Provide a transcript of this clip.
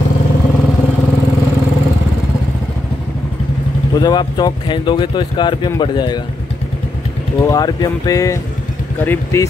तो जब आप चौक खींच दोगे तो इसका आरपीएम बढ़ जाएगा। तो आरपीएम पे करीब 30